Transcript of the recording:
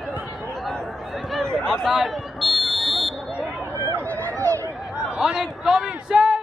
Offside. On it, Tommy, Shane!